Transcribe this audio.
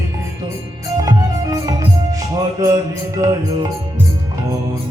সদা হৃদয়।